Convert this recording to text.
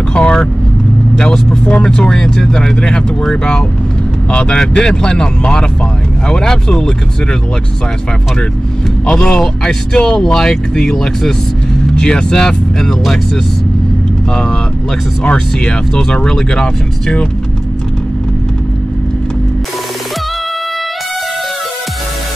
Car that was performance oriented, that I didn't have to worry about, that I didn't plan on modifying, I would absolutely consider the Lexus IS500. Although I still like the Lexus GSF and the Lexus RCF. Those are really good options too.